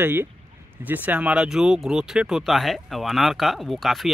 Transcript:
चाहिए, जिससे हमारा जो ग्रोथ रेट होता है अनार का वो काफ़ी।